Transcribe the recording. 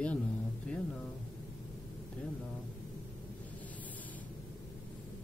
Piano, piano, piano.